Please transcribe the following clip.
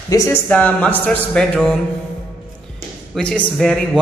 This is the master's bedroom, which is very